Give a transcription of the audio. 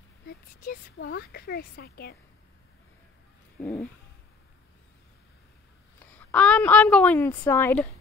Let's just walk for a second. I'm going inside.